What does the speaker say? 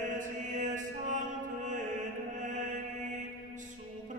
Ecclesiae Sanctae Dei.